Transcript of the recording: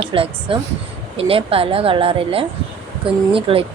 ഫ്ലെക്സും പിന്നെ പല കളറിൽ കുഞ്ഞ്.